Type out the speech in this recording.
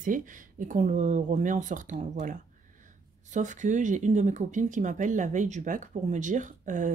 Et qu'on le remet en sortant, voilà. Sauf que j'ai une de mes copines qui m'appelle la veille du bac pour me dire.